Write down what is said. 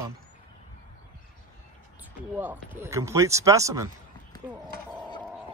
It's walking. A complete specimen.